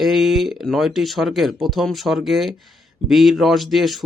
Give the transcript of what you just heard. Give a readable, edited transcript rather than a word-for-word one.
এই 9টি সর্গের প্রথম সর্গে বীর রস দিয়ে।